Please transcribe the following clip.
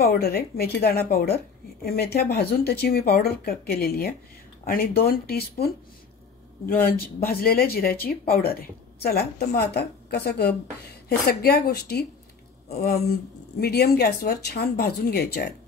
Powder आहे, मेथीदाणा powder. हे मेथ्या भाजून त्याची मी पावडर केलेली आहे आणि 2 टीस्पून भाजलेल्या जिऱ्याची पावडर आहे. चला तर मग आता कसं हे सगळ्या गोष्टी मीडियम गॅसवर छान भाजून घ्यायच्या आहेत.